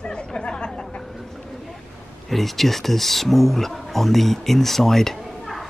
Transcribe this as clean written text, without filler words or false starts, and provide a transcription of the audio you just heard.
It is just as small on the inside.